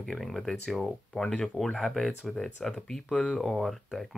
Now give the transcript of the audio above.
Giving, whether it's your bondage of old habits, whether it's other people or the